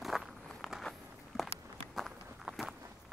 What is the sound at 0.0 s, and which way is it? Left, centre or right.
Walk, centre.